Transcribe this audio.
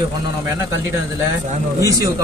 பண்ணோம். நம்ம என்ன கழட்டிட்டோம் இதில் ECU.